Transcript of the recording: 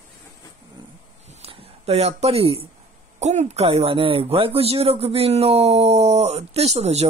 やっぱり、今回はね、516便のテストの状